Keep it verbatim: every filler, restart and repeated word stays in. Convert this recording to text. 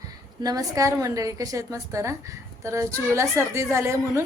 नमस्कार मंडळी, कसे आहेत? मस्त ना? तर चिऊला सर्दी झाली म्हणून.